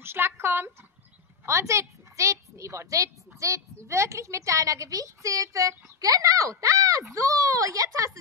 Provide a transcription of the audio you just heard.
Schlag kommt. Und sitzen, sitzen, Yvonne, sitzen, sitzen. Wirklich mit deiner Gewichtshilfe. Genau, da, so. Jetzt hast du